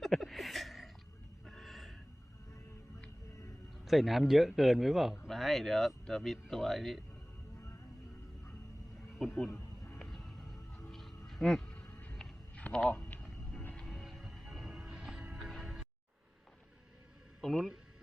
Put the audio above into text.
ใส่น้ำเยอะเกินไว้เปล่า ไม่เดี๋ยวจะมีตัวไอ้นี่ อุ่นๆ พอ ตรงนู้น